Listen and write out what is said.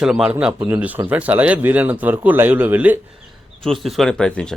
మాడుకుని ఆ పుంజుని తీసుకోండి ఫ్రెండ్స్. అలాగే వీలైనంత వరకు లైవ్లో వెళ్ళి చూసి తీసుకోవడానికి ప్రయత్నించండి.